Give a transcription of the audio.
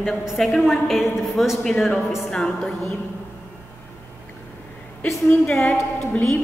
The second one is the first pillar of Islam, Tawheed. It means that to believe